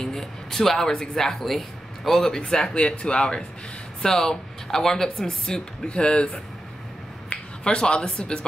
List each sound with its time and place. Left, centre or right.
0.0 s speech: centre
5.9 s speech: left